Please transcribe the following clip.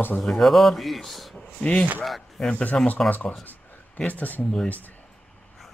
Al refrigerador y empezamos con las cosas. ¿Qué está haciendo este?